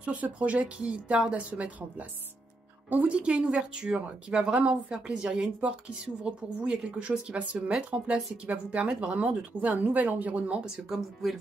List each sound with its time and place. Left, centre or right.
0.0 s speech: right
3.1 s speech: right
10.8 s speech: centre